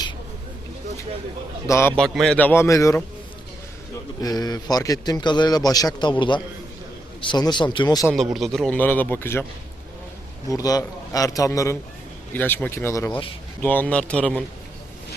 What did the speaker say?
Daha bakmaya devam ediyorum. Fark ettiğim kadarıyla Başak da burada. Sanırsam Tümosan da buradadır. Onlara da bakacağım. Burada Ertanların ilaç makineleri var. Doğanlar Tarım'ın.